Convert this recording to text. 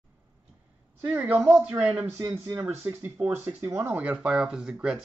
So here we go, multi-random CNC number 6461. All we got to fire off is the Gretzky.